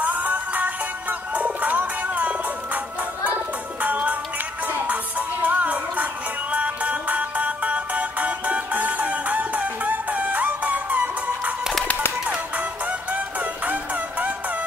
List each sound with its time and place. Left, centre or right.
0.0 s music: right
3.8 s music: right
5.4 s music: right
13.1 s music: right